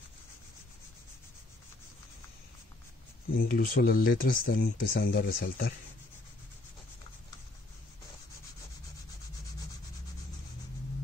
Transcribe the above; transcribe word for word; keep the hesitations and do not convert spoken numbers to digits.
Incluso las letras están empezando a resaltar.